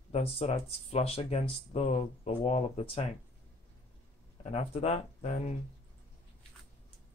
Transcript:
So that's flush against the wall of the tank. And after that, then